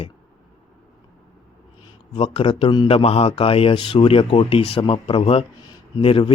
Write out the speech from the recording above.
वक्रतुंड महाकाय सूर्यकोटी समप्रभ.